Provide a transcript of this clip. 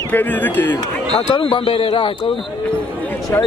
Phelile igame. Acela ungibambele la, acela.